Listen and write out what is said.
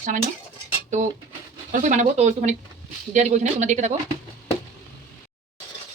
সামান্য। তো অল্পই বানাবো, তো একটুখানি দিয়ে দিব এখানে, তোমরা দেখতে থাকো।